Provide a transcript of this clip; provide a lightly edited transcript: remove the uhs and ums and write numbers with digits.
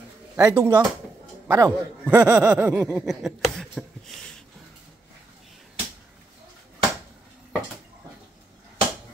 Đây tung cho. Bắt không?